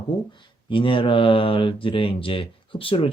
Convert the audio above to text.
미네랄들의 이제 흡수를.